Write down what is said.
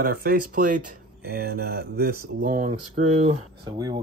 Got our faceplate and this long screw. So we will